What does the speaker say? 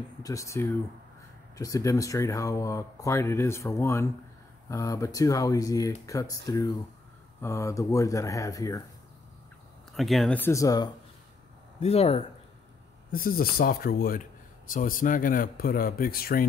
Just to demonstrate how quiet it is for one, but two, how easy it cuts through the wood that I have here. Again, this is a softer wood, so it's not gonna put a big strain.